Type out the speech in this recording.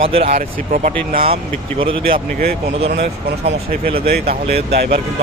আমাদের আরএসসি প্রপার্টির নাম বিক্রি করে যদি আপনাকে কোনো ধরনের কোনো সমস্যায় ফেলে দেয়, তাহলে ড্রাইভার কিন্তু।